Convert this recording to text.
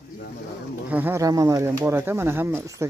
Ha, ramalari ham bor ekan. Mana hamma usta.